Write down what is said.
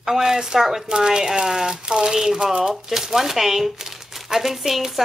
I want to start with my Halloween haul. Just one thing. I've been seeing